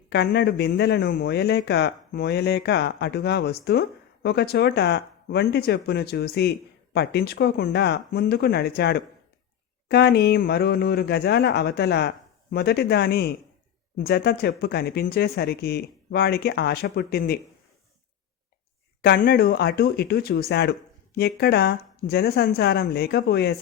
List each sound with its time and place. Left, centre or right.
0.1 s speech: left
19.0 s speech: left